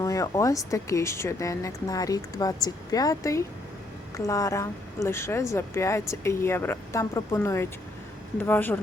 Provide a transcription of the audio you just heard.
Ось такий щоденник на рік 25-й. Клара лише за 5 євро. Там пропонують два журнали.